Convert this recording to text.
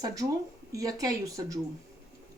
Саджу і якею саджу.